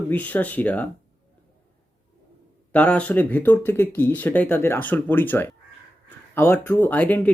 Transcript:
বিশ্বাসীরা তারা আসলে ভেতর থেকে কি, সেটাই তাদের আসল পরিচয়। Our true identity.